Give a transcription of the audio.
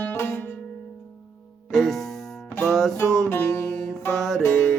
Es, fa, sol, mi, fa, re.